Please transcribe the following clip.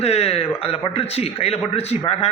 அதில் பட்டுருச்சு, கையில் பட்டுருச்சு, பேட்.